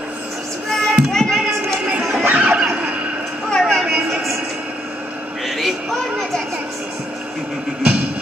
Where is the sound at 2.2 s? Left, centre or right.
Right.